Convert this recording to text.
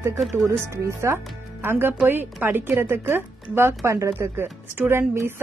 Tourist visa, அங்க போய் படிக்கிறதுக்கு, ஒர்க் பண்றதுக்கு ஸ்டூடெண்ட் விசா.